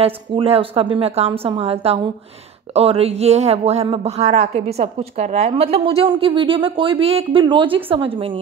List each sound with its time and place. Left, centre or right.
0.0 s speech: right